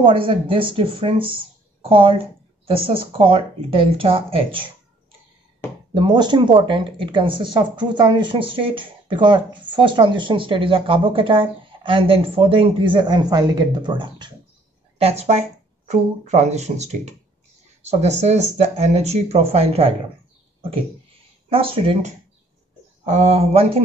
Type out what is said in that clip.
What is this difference called? This is called delta H. The most important, it consists of two transition state, because first transition state is a carbocation and then further increases and finally get the product. That's why two transition state. So this is the energy profile diagram. Okay, now student, one thing.